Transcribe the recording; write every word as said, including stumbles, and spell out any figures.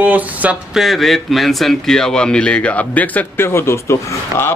सब पे rate mention किया हुआ मिलेगा। आप देख सकते हो दोस्तों, आप।